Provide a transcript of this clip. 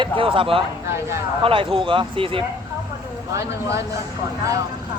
เคสโทรศัพท์เหรอ ใช่ใช่ เท่าไหร่ถูกเหรอ 40 100 100 ไม่เอา